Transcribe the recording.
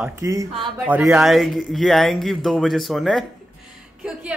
बाकी। हाँ, और ये आएंगी 2 बजे सोने, क्योंकि।